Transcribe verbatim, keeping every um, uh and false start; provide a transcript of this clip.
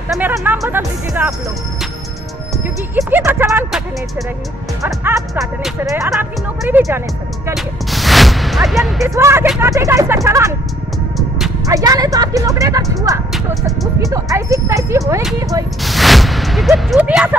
तो मेरा नाम बदल दीजिएगा आप लोग, क्योंकि इसकी तो चालान कटने से रही और आप काटने से रहे और आपकी नौकरी भी जाने से रही। चलिए अब ये नीतीशवा आके काटेगा इसका चालान, या नहीं तो आपकी नौकरी अगर छुआ तो उसकी तो ऐसी तैसी होएगी होएगी, क्योंकि चूतिया।